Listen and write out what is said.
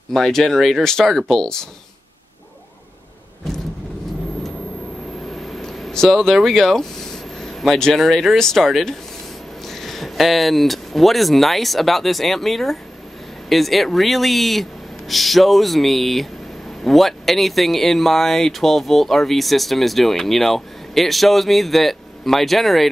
My generator starter pulls. So there we go. My generator is started. And what is nice about this ampmeter is it really shows me what anything in my 12 volt RV system is doing. You know, it shows me that my